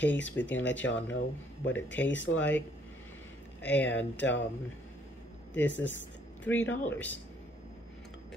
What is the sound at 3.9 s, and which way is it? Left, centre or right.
Speech, left.